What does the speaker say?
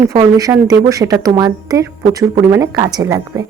Information দেবো সেটা তোমাদের প্রচুর পরিমাণে কাজে লাগবে।